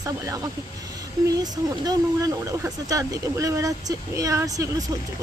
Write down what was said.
বলে আমাকে। মেয়ের সম্বন্ধেও নোংরা নোংরা ভাষা চারদিকে বলে বেড়াচ্ছে। মেয়ে আর সেগুলো সহ্য।